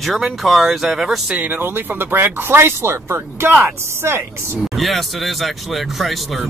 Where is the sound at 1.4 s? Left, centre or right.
Right.